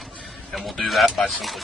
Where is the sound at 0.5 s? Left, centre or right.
Centre.